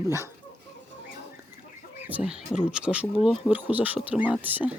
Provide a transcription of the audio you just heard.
Це ручка, щоб було вверху за що триматися.